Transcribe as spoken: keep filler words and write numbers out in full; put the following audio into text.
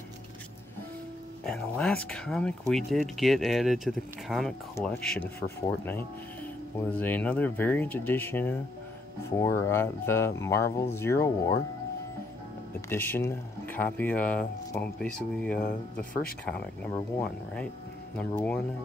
And the last comic we did get added to the comic collection for Fortnite was another variant edition for uh, the Marvel Zero War edition copy, uh, well, basically uh, the first comic, number one, right? Number one.